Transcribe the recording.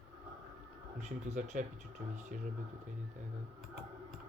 Musimy tu zaczepić oczywiście, żeby tutaj nie tego.